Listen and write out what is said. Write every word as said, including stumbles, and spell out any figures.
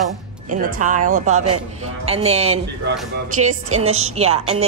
In the tile above it, and then Sheetrock above it. Just in the, sh- yeah, and then.